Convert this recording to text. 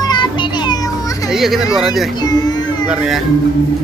Iya, kita luar aja nih. Luar nih ya.